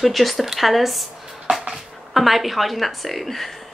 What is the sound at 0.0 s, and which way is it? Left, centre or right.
A woman's voice, centre.